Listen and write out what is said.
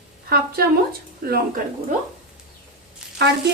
half চামচ লঙ্কার গুঁড়ো, আর দিয়ে